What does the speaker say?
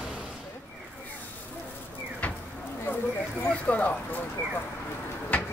行きますから。